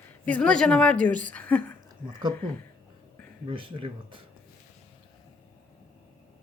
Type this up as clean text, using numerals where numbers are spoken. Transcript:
Biz buna canavar diyoruz. Matkap bu. 550 watt.